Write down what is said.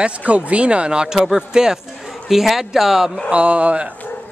West Covina on October 5th. He had